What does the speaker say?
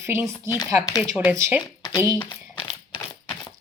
Feelings কী থাকতে চলেছে এই।